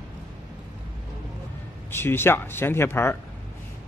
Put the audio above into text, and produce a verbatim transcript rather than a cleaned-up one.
取下衔铁盘。